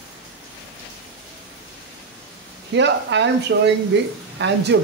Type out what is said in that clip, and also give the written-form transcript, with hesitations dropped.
Here I am showing the angiogram.